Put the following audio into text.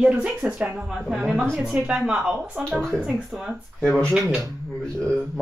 Ja, du singst jetzt gleich noch was. Ja, wir machen jetzt hier gleich mal aus und dann singst du was. Ja, war schön hier. Ich